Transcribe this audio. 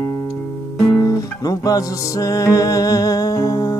Nu bacio.